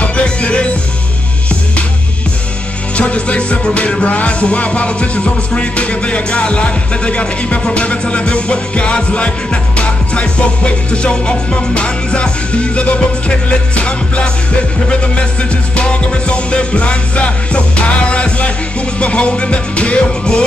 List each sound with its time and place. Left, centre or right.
0.0 s music: left
3.0 s music: left
15.7 s music: left